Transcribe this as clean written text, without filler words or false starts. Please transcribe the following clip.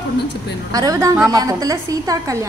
60ஆம் கல்யாணத்துல சீதா கல்யாணம்.